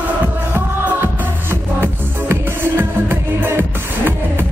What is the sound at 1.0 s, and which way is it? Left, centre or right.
Music, right.